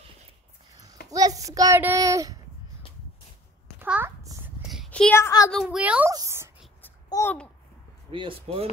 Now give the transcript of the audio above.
Let's go to parts. Here are the wheels. All Rear spoiler.